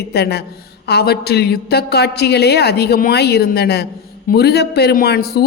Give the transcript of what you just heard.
அவற்றில் யுத்த காட்சிகளே அதிகமாய் இருந்தன. முருகப்பெருமான்.